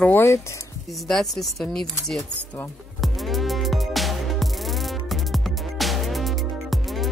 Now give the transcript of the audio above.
Фройд, издательство «Миф детства».